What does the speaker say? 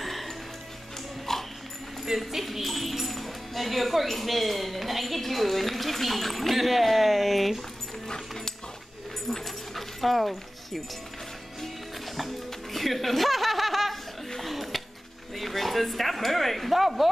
Just chase me. I do a corgi spin, and I get you, and you chase me. Yay. Oh, cute. Libra says, stop moving. Stop.